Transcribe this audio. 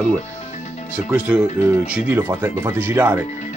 2. Se questo CD lo fate girare.